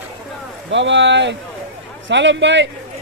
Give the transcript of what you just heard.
Bye bye. Salam bye.